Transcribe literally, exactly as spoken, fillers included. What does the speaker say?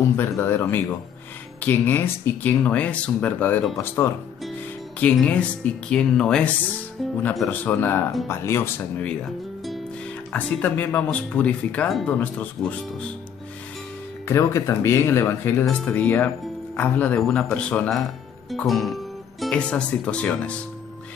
Un verdadero amigo, quién es y quién no es un verdadero pastor, quién es y quién no es una persona valiosa en mi vida. Así también vamos purificando nuestros gustos. Creo que también el Evangelio de este día habla de una persona con esas situaciones.